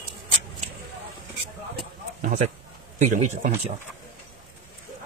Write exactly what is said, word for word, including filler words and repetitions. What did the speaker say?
然后再对准位置放上去啊。